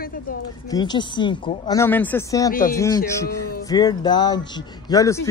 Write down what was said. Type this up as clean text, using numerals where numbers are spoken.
50 dólares. Né? 25. Ah, não, menos 60, 20. 20. Verdade. E olha os